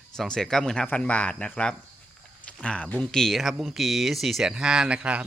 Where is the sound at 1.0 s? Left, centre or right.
Centre.